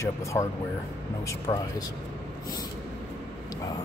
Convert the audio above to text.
Up with hardware, no surprise.